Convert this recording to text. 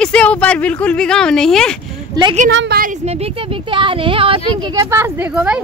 इससे ऊपर बिल्कुल भी गांव नहीं है, लेकिन हम बारिश में भीगते भीगते आ रहे हैं। और पिंकी के पास देखो भाई।